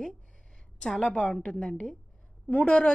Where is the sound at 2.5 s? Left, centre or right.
Left.